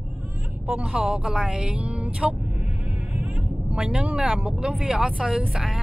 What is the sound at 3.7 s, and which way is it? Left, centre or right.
Speech, right.